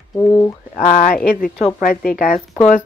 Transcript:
wool at the top right there, guys, because